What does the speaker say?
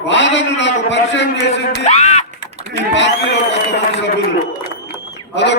బాధను నాకు పరిచయం చేసింది ఈ పార్టీలో కొంతమంది సభ్యులు. అదొక.